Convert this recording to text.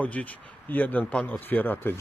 Chodzić i jeden pan otwiera te